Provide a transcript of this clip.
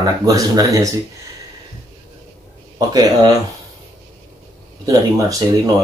Anak gue sebenarnya sih. Oke, itu dari Marcelino.